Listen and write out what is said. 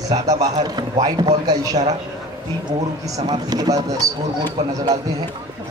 ज्यादा बाहर, wide ball का इशारा। 3 ओवरों की समाप्ति के बाद स्कोर बोर्ड पर नजर डालते हैं।